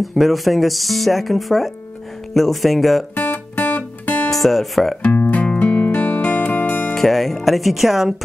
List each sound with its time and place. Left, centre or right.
0.0 s speech: centre
3.2 s music: left
4.3 s speech: centre
5.1 s music: left
6.9 s speech: centre